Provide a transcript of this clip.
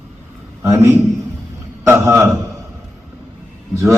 आणि टहाळ.